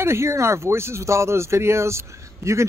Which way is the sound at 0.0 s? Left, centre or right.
Right.